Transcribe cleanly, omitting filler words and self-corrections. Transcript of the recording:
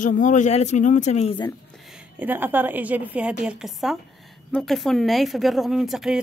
الجمهور وجعلت منه متميزا. إذا أثر إيجابي في هذه القصة موقف الناي، فبالرغم من تقليل.